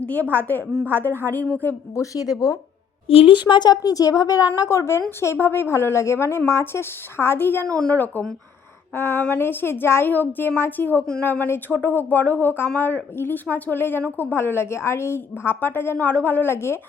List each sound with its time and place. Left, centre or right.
0.0 s a woman's voice: left
2.0 s speech: left
3.4 s a woman's voice: left
9.0 s a woman's voice: left